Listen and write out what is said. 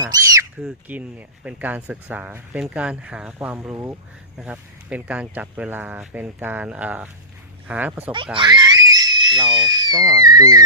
คือกินเนี่ยเป็นการศึกษาเป็นการหาความรู้นะครับ เป็นการจัดเวลาเป็นการ หาประสบการณ์นะครับ เราก็ดู